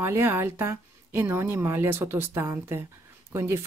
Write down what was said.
Maglia alta in ogni maglia sottostante. Quindi.